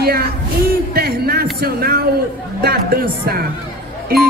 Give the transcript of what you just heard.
Internacional da Dança.